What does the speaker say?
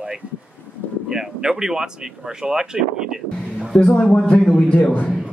Like, you know, nobody wants to be commercial. Actually, we did. There's only one thing that we do.